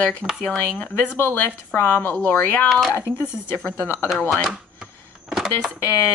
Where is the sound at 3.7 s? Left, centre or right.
Left.